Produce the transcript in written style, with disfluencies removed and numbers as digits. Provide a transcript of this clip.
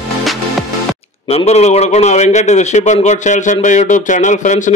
நண்பர்களுக்கு வணக்கம். நான் வெங்கட். இது Sheep and Goat Sales and Buy YouTube channel. Friends,